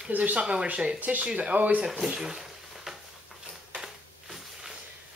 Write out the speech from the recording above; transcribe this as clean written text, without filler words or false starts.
Because there's something I want to show you. Tissues, I always have tissues.